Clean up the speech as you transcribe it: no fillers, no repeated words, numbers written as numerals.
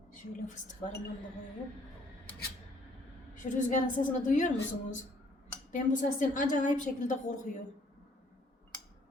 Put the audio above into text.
Şöyle fıstıklarımdan da koyuyorum. Şu rüzgarın sesini duyuyor musunuz? Ben bu sesten acayip şekilde korkuyorum.